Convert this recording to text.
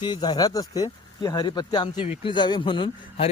ती जाहिरात असते की हरिपत्ती आमची विकली जावी म्हणून. हरी.